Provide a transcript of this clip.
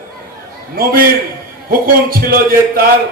নবীর হুকুম ছিল যে তার।